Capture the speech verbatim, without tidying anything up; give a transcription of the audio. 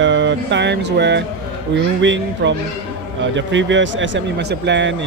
Times where we're moving from uh, the previous S M E master plan.